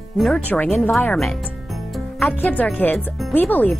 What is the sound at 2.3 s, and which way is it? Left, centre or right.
Speech, left.